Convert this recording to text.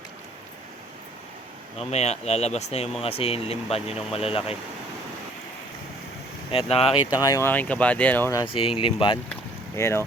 Mamaya, lalabas na yung mga sihing limban, yun ang malalaki. At nakakita nga yung aking kabady, ano, ng sihing limban. Ayan o.